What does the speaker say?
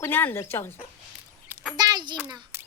कुणी आणलं चावल? दाजीना.